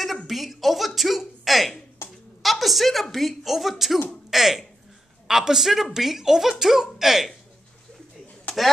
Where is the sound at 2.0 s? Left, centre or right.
Left.